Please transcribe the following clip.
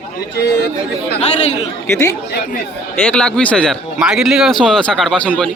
किती? 1,20,000. मागितली का सकाळपासून कोणी?